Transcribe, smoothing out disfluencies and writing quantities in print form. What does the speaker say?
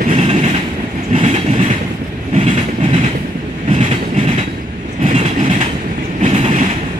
(no speech)